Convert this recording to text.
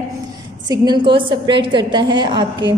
Signal को separate करता है आपके।